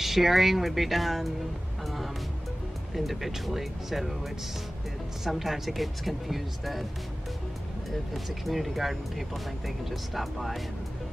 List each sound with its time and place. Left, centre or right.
0.0 s speech: centre
2.9 s speech: centre
5.2 s speech: centre
8.1 s speech: centre